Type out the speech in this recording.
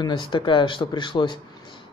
Такая, что пришлось.